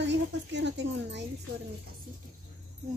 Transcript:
Dijo pues que yo no tengo nadie sobre mi casita.